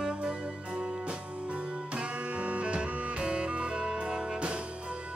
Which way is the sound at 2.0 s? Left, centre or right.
Right.